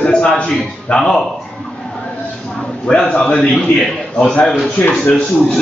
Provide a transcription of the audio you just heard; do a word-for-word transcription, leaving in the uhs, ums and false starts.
个差距，然后我要找个零点，我才有个确实的数字。